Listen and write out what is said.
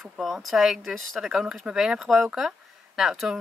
Voetbal. Toen zei ik dus dat ik ook nog eens mijn been heb gebroken. Nou, toen